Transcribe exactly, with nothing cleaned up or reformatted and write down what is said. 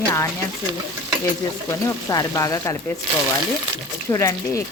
Onions వేసేసుకొని ఒకసారి బాగా కలిపేసుకోవాలి. చూడండి.